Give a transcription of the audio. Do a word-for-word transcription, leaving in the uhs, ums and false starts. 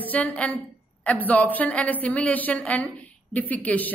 And absorption and assimilation and defecation.